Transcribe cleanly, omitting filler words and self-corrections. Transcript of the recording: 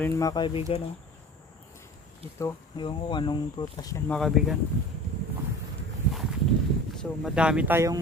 Rin mga kaibigan, oh. Ito, ewan ko kung anong prutas yan mga kaibigan. So madami tayong